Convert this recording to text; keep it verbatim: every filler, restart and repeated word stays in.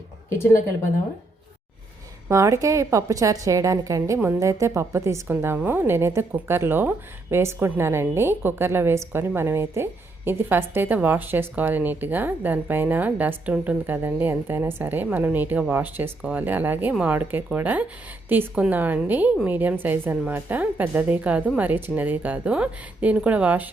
కిచెన్లోకి వెళ్ళిపోదామా? మామిడికాయ పప్పుచారు చేయడానికండి ముందైతే పప్పు తీసుకుందాము. నేనైతే కుక్కర్లో వేసుకుంటున్నానండి. కుక్కర్లో వేసుకొని మనమైతే ఇది ఫస్ట్ అయితే వాష్ చేసుకోవాలి నీట్గా. దానిపైన డస్ట్ ఉంటుంది కదండి, ఎంతైనా సరే మనం నీట్గా వాష్ చేసుకోవాలి. అలాగే మామిడికాయ కూడా తీసుకుందామండి. మీడియం సైజ్ అనమాట, పెద్దది కాదు మరీ చిన్నది కాదు. దీన్ని కూడా వాష్.